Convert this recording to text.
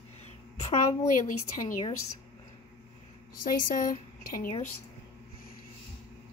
Probably at least 10 years. Say so, 10 years.